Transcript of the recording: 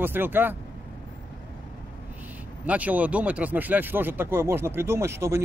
Стрелка начал думать, размышлять, что же такое можно придумать, чтобы не